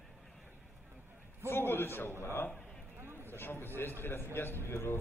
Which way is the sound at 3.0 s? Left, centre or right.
Right.